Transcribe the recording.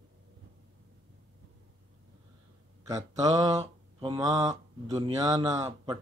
که ته په ما دنیا نه.